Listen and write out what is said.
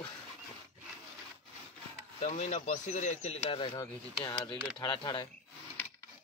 ତ ମୁଇଁ ଇନ ବସିକରି ଆକ୍ଚୁଆଲି ଇଟା ରେଖ ଘିଚିଛେଁ, ଆର୍ ରିଲୁ ଠାଡ଼ା ଠାଡ଼ା।